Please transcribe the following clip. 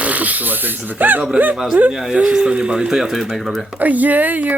Zepsułaś jak zwykle. Dobra, nieważne, nie, ja się z tą nie bawię, to ja to jednak robię. Ojeju.